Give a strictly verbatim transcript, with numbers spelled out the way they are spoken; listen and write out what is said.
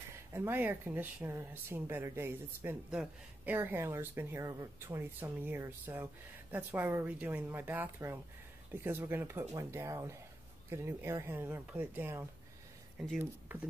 And my air conditioner has seen better days. It's been, the air handler's been here over twenty some years, so that's why we're redoing my bathroom, because we're gonna put one down, get a new air handler and put it down, and do put the